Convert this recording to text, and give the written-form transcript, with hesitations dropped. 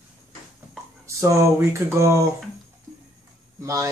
So we could go